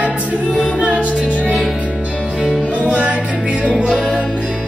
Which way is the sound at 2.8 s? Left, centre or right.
Right.